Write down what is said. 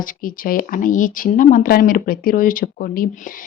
కి జై అన్న ఈ చిన్న మంత్రాన్ని మీరు ప్రతిరోజు చెప్పుకోండి.